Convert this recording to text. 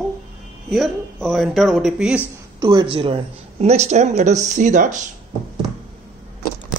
Here entered OTP is 2809. Next time let us see that.